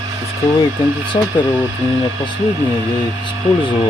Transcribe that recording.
Пусковые конденсаторы вот у меня последние, я их использовал.